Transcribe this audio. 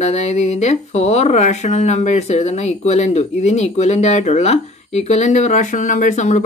അതായത് ഇതിന്റെ 4 rational numbers എഴുതണം. ഈക്വലന്റ്, ഇതിന് ഈക്വലന്റ് ആയിട്ടുള്ള equivalent rational numbers നമ്മൾ.